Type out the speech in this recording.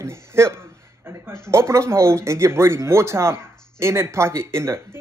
Help open up some holes and get Brady more time in that pocket in the